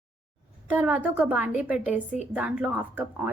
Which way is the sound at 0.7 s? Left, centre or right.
Centre.